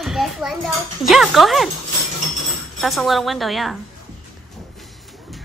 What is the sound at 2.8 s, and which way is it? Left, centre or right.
A woman's voice, centre.